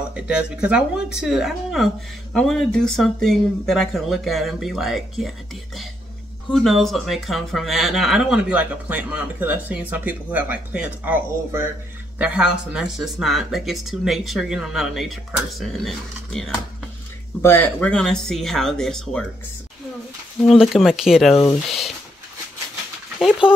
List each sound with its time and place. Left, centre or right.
0.1 s speech: centre
20.4 s speech: centre